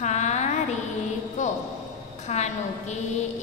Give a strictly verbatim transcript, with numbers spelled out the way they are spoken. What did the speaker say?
ખારેક, ખાનો કે.